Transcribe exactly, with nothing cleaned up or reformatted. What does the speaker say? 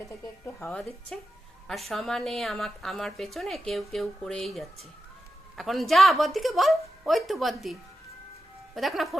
থেকে একটু হাওয়া দিচ্ছে, আর সমানে আমার আমার পেছনে কেউ কেউ করেই যাচ্ছে। এখন যা বদ্দিকে বল, ওই তো বদ্দি, ও দেখ না।